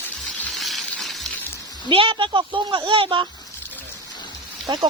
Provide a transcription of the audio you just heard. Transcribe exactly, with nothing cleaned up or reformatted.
เบียร์ไปกกตุ้มกับเอื้อยบ่ ไปกก